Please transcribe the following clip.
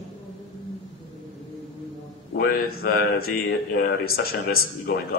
With the recession risk going up.